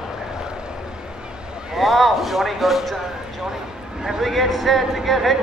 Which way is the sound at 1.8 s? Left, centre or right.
Centre.